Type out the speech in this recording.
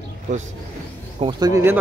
Pues como estoy viviendo.